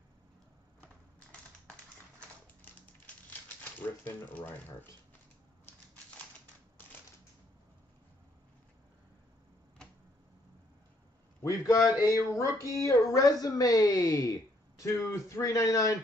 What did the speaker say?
Griffin Reinhart. We've got a rookie resume to 399.